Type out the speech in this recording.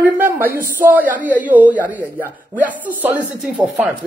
Remember, you saw yari yo, yari ya. We are still soliciting for funds.